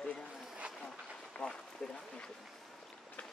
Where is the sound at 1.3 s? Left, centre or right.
Left.